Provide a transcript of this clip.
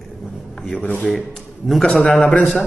Bueno, y yo creo que nunca saldrá en la prensa.